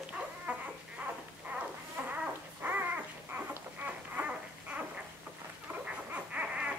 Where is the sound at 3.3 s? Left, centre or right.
Right.